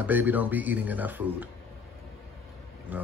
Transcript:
Baby don't be eating enough food. No.